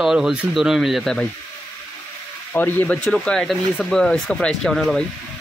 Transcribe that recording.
और होलसेल दोनों में मिल जाता है भाई। और ये बच्चों लोग का आइटम, ये सब इसका प्राइस क्या होने वाला भाई?